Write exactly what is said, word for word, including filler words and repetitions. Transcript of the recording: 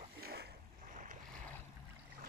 (no speech)